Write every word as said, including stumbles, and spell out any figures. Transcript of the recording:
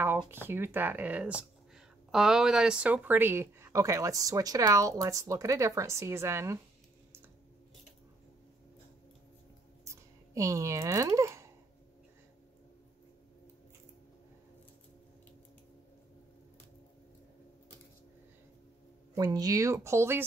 How cute that is. Oh, that is so pretty. Okay, let's switch it out. Let's look at a different season. And when you pull these